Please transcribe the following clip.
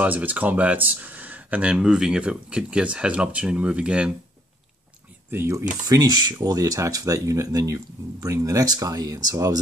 Of its combats, and then moving if it has an opportunity to move again. You finish all the attacks for that unit, and then you bring the next guy in. So I was